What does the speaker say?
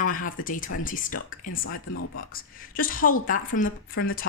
Now I have the D20 stuck inside the Mouldbox. Just hold that from the top.